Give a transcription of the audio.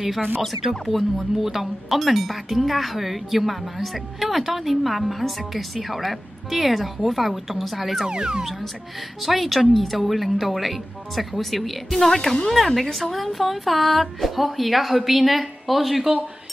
分，我食咗半碗烏冬。我明白點解佢要慢慢食，因為當你慢慢食嘅時候呢，啲嘢就好快會凍晒，你就會唔想食，所以進而就會令到你食好少嘢。原來係咁嘅，人哋嘅瘦身方法。好，而家去邊呢？攞住個。